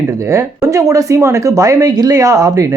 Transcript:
கொஞ்சம் கூட சீமானுக்கு பயமே இல்லையா அப்படின்னு.